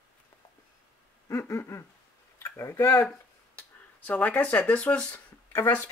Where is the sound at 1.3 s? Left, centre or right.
Left.